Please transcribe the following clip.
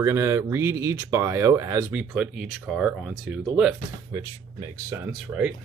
We're going to read each bio as we put each car onto the lift, which makes sense, right?